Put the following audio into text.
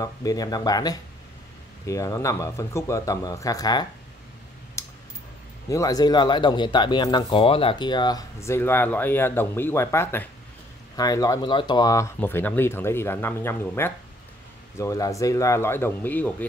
Bên em đang bán đấy thì nó nằm ở phân khúc tầm kha khá. Những loại dây loa lõi đồng hiện tại bên em đang có là cái dây loa lõi đồng Mỹ Wipass này, hai lõi, một lõi to 1,5 ly, thằng đấy thì là 55.000 một mét. Rồi là dây loa lõi đồng Mỹ của cái